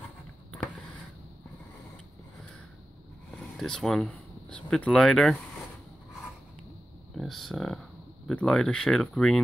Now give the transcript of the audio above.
This one is a bit lighter. It's a bit lighter shade of green.